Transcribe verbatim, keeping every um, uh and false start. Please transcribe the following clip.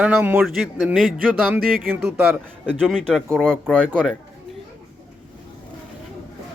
কেননা মসজিদ ন্যায্য দাম দিয়ে কিন্তু তার জমিটা ক্রয় করে।